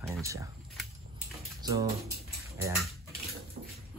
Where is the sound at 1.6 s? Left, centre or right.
Centre.